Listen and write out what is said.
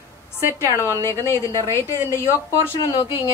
സെറ്റാണ് വന്നേക്കുന്നത്. ഇതിന്റെ റേറ്റ്, ഇതിന്റെ യോക്ക് പോർഷൻ നോക്കി.